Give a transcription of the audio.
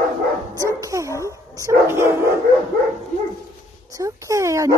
It's okay. It's okay. It's okay. I